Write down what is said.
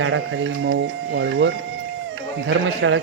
झाडाखाली मऊ वाळूवर धर्मशाळा.